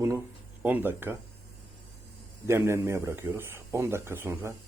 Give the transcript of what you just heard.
Bunu 10 dakika demlenmeye bırakıyoruz. 10 dakika sonra.